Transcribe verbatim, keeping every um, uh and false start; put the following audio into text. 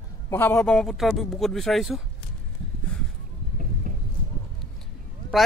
মহাবাহু ব্ৰহ্মপুত্ৰৰ বুকুত বিচাৰিছোঁ। প্ৰায়।